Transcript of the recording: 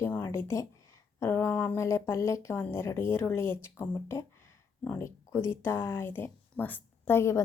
ಮಾಡಿದ್ದೆ. ಆಮೇಲೆ ಪಲ್ಯಕ್ಕೆ ಒಂದೆರಡು ಈರುಳ್ಳಿ ಹೆಚ್ಕೊಂಬಿಟ್ಟೆ. ನೋಡಿ, ಕುದೀತಾ ಇದೆ, ಮಸ್ತಾಗಿ.